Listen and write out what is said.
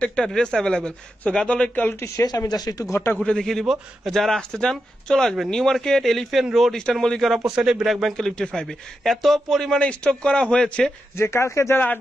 প্রত্যেকটা dress available. So গাদলের quality শেষ, আমি জাস্ট একটু ঘরটা ঘুরে দেখিয়ে দিব। যারা আসতে চান চলে আসবেন New Market, Elephant Road, Eastern মল্লিকার অপর সাইডে, ব্র্যাক ব্যাংকের লিফটের 5-এ। এত পরিমাণে স্টক করা হয়েছে যে কালকে যারা